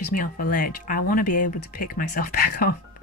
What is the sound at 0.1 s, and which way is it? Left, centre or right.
Speech, left.